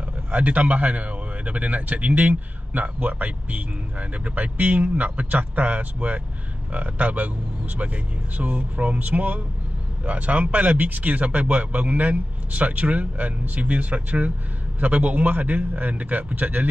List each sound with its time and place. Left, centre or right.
0.3 s a man's voice: right